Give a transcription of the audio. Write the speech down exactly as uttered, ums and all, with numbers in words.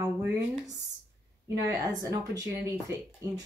Our wounds, you know, as an opportunity for